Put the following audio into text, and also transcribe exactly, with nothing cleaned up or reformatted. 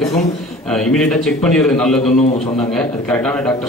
இமீடியட்டாக செக் பண்ணிடுறது நல்லதுன்னு சொன்னாங்க. அது கரெக்டான டாக்டர்.